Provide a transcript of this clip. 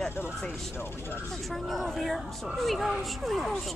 That little face, though. We gotta see. Trying to over here. I'm so Here we go. Here we go.